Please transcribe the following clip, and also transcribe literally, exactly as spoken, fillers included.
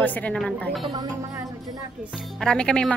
Grocery naman tayo. Ito mami mga ano, Junakis. Marami kami mga